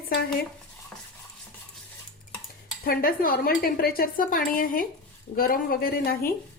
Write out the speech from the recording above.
आहे. थंडच नॉर्मल टेम्परेचरचं पाणी आहे, गरम वगैरे नाही.